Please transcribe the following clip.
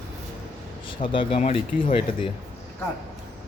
সাদা গামারি কি হয় এটা দিয়ে? কাঠ।